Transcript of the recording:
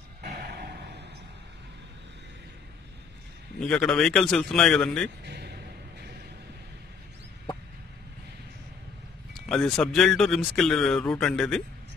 మీకు అక్కడ వెహికల్స్ వెళ్తున్నాయి కదండి, అది sub jail to రిమ్స్కి route అండి ఇది.